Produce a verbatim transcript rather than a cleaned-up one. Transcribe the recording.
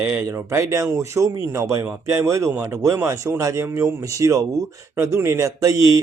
ကျွန်တော် Brighton ကိုရှုံးပြီးနောက်ပိုင်းမှာပြိုင်ပွဲစုံမှာတပွဲမှရှုံးထားခြင်းမျိုးမရှိတော့ဘူး။အဲ့တော့သူ့အနေနဲ့သရေ။